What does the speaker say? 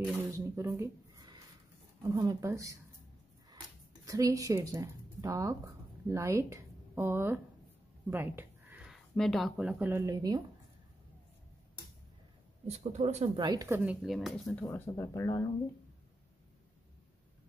ये यूज़ नहीं करूँगी। अब हमारे पास 3 शेड्स हैं, डार्क, लाइट और ब्राइट। मैं डार्क वाला कलर ले रही हूँ। इसको थोड़ा सा ब्राइट करने के लिए मैं इसमें थोड़ा सा पर्पल डालूंगी।